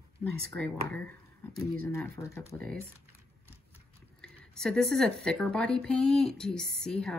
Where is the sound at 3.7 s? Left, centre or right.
Centre.